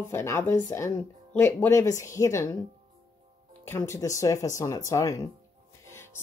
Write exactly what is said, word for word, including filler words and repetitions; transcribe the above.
And others, and let whatever's hidden come to the surface on its own.